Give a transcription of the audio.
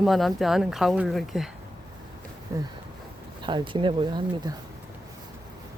얼마 남지 않은 가을로 이렇게 잘 지내보려 합니다.